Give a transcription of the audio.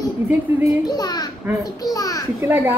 ఇదేంటిది? సిక్కులాగా.